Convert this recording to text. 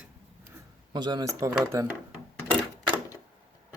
Możemy z powrotem.